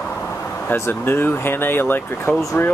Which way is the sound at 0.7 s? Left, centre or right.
Left.